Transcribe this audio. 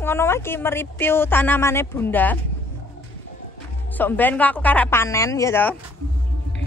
Ngono wae iki mereview tanamane Bunda. Sok ben kok aku karek panen ya toh.